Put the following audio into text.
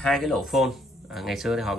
Hai cái lỗ phone, ngày xưa thì họ.